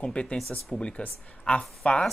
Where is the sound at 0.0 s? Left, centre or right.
Left.